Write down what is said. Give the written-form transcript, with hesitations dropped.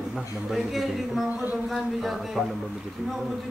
ན་ནམ་བར་མི་ཅིག་བྲིས་འདུག། ཨ་ཀའུན་ཊ་ནམ་བར་མི་ཅིག་བྲིས་འདུག།